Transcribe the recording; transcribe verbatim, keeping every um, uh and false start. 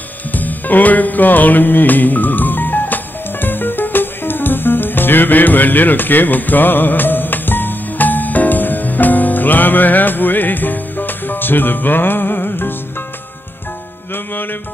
Oh, you're calling me to be my little cable car, climbing halfway to the bars. The money.